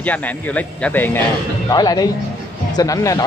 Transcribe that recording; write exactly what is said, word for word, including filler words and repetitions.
Với anh này anh kêu lấy trả tiền nè, đổi lại đi. Xin ảnh đổi.